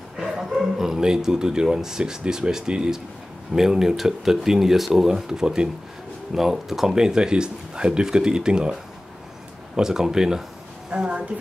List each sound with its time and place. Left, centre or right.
0.2 s speech: centre
9.8 s a woman's voice: centre